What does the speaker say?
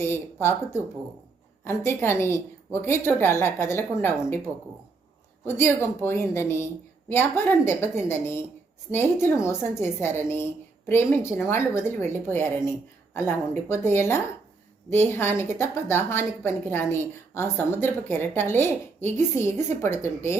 పాకుతూ పో. అంతేకాని ఒకే చోట అలా కదలకుండా ఉండిపోకు. ఉద్యోగం పోయిందని, వ్యాపారం దెబ్బతిందని, స్నేహితులు మోసం చేశారని, ప్రేమించిన వాళ్ళు వదిలి వెళ్ళిపోయారని అలా ఉండిపోతే ఎలా? దేహానికి తప్ప దాహానికి పనికిరాని ఆ సముద్రపు కెరటాలే ఎగిసి ఎగిసి పడుతుంటే.